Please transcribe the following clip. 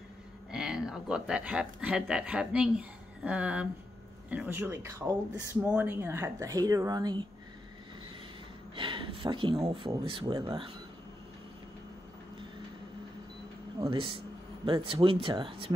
And I've got that had that happening. And it was really cold this morning, and I had the heater running. Fucking awful, this weather. Or this, but it's winter. It's